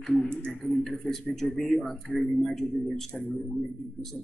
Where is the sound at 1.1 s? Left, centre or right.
Centre.